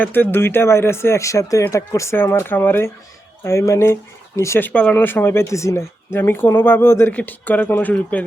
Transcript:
সাথে দুইটা ভাইরাসে একসাথে অ্যাটাক করছে আমার খামারে। আমি মানে নিঃশ্বাস পালানোর সময় পাইতেছি না যে আমি কোনোভাবে ওদেরকে ঠিক করার কোনো সুযোগ পাই।